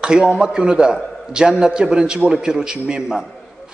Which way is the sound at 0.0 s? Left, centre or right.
Centre.